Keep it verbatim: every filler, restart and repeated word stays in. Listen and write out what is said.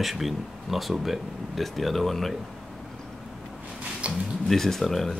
Should be not so bad. That's the other one, right? This is the right.